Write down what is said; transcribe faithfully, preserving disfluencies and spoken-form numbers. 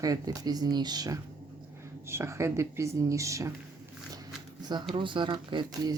Шахеди пізніше. Шахеди пізніше. Загроза ракет є.